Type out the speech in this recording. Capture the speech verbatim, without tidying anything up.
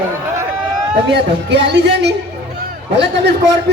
તમે આ ધમકી આલી છે ને, ભલે તમે સ્કોર્પિયો.